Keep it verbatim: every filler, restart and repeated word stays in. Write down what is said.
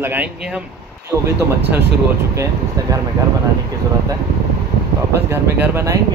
लगाएंगे हम। हो गई तो मच्छर शुरू हो चुके हैं, तो इसलिए घर में घर बनाने की ज़रूरत है। तो अब बस घर में घर बनाएंगे।